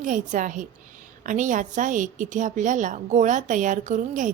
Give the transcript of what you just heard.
घ्यायचं आहे आणि याचा एक इथे आपल्याला गोळा तयार करून घ्यायचा.